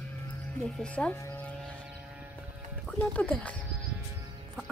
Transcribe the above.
J'ai fait ça. On a un peu galéré. Enfin,